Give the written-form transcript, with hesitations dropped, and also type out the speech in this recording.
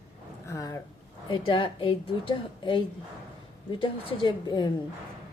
আর এটা এই দুইটা হচ্ছে যে।